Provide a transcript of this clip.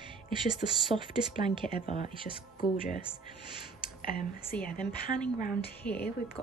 It's just the softest blanket ever. It's just gorgeous. So yeah, then panning round here, we've got